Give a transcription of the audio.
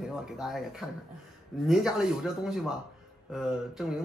频吧，给大家也看看。您家里有这东西吗？证明。